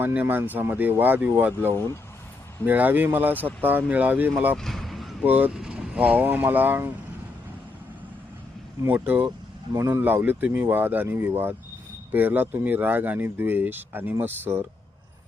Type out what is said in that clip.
सामान्य माणसामध्ये वादविवाद लावून मिळावी मला सत्ता, मिळावी मला पद, व्हावं मला मोठं म्हणून लावले तुम्ही वाद आणि विवाद. पेरला तुम्ही राग आणि द्वेष आणि मत्सर.